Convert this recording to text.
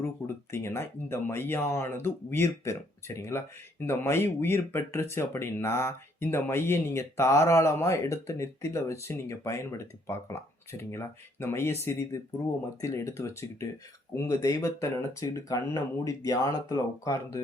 கொடுத்தீங்கன்னா இந்த மையானது உயிர் பெறும். சரிங்களா? இந்த மை உயிர் பெற்றுச்சு அப்படின்னா இந்த மையை நீங்கள் தாராளமாக எடுத்து நெத்தியில் வச்சு நீங்கள் பயன்படுத்தி பார்க்கலாம். சரிங்களா? இந்த மையை சிறிது புருவ மத்தியில் எடுத்து வச்சுக்கிட்டு உங்கள் தெய்வத்தை நினச்சிக்கிட்டு கண்ணை மூடி தியானத்தில் உட்கார்ந்து.